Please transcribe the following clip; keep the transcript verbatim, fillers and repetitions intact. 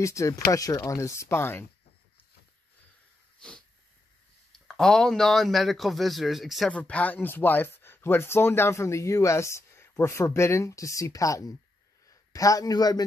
The pressure on his spine. All non-medical visitors, except for Patton's wife, who had flown down from the U S, were forbidden to see Patton. Patton, who had been